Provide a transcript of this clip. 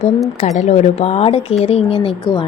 ഇപ്പം കടൽ ഒരുപാട് കയറി ഇങ്ങനെ നിൽക്കുവാണ്.